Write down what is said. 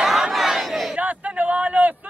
शासन वालों।